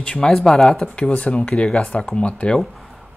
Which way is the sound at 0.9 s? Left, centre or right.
Left.